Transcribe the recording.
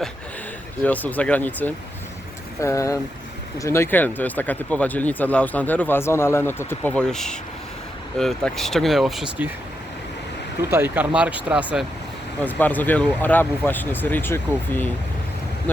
Czyli osób z zagranicy. Czyli Neukölln to jest taka typowa dzielnica dla Auslanderów, a Sonnenallee no to typowo już tak ściągnęło wszystkich. Tutaj Karl-Marx-Strasse, to jest bardzo wielu Arabów właśnie, Syryjczyków i no.